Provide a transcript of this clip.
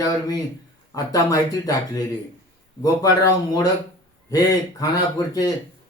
मी आत्ता माहिती टाकलेली. गोपाळराव मोडक हे खानापूरचे.